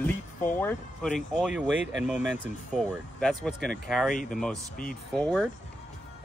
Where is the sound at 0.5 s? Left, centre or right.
Centre.